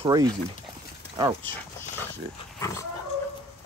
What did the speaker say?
Crazy. Ouch. Shit.